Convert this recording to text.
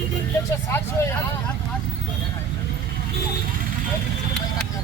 అధ్యక్ష సాక్షి.